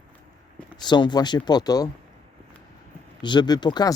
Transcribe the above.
Są właśnie po to, żeby pokazać.